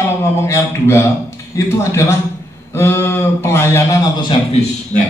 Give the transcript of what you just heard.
Kalau ngomong R2 itu adalah pelayanan atau servis. Ya.